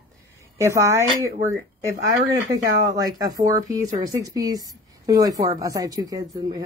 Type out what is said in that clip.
If I were gonna pick out like a 4-piece or a 6-piece, there's only 4 of us. I have 2 kids and my